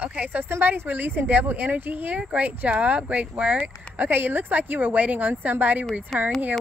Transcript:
Okay, so somebody's releasing devil energy here. Great job. Great work. Okay, it looks like you were waiting on somebody return here.